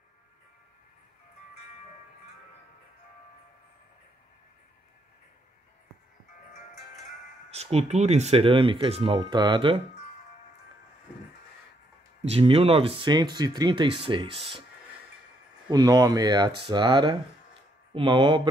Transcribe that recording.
Escultura em cerâmica esmaltada de 1936. O nome é Atzara, uma obra